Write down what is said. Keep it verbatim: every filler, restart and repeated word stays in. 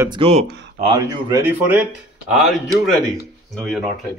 Let's go. Are you ready for it? Are you ready? No, you're not ready.